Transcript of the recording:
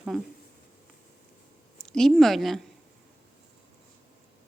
İyi mi böyle?